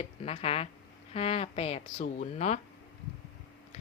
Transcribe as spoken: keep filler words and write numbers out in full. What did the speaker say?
นะคะ ห้าแปดศูนย์ เนาะ